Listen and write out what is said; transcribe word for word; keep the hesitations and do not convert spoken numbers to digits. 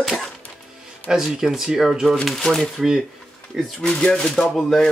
As you can see, Air Jordan twenty-three, it's we get the double layer.